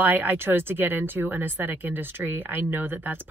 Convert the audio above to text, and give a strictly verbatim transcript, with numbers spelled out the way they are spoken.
I, I chose to get into an aesthetic industry. I know that that's